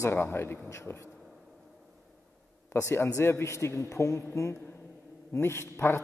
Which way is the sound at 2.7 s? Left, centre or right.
Left.